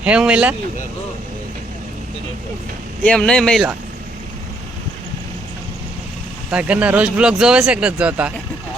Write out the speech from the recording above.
હે મહિલા, એમ નહીં મહિલા, તાર ઘરના રોજ બ્લોગ જોવે છે કે નથી જોતા?